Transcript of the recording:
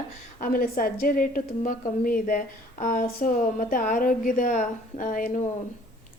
ಆಮೇಲೆ ಸಜ್ಜೆ ರೇಟು ತುಂಬ ಕಮ್ಮಿ ಇದೆ. ಸೊ ಮತ್ತು ಆರೋಗ್ಯದ ಏನು.